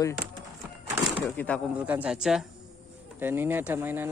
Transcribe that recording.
Yuk kita kumpulkan saja. Dan ini ada mainan.